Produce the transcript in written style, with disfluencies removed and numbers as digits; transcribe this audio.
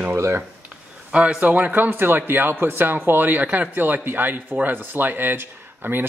Over there. All right, so when it comes to like the output sound quality, I kind of feel like the ID4 has a slight edge. I mean, it's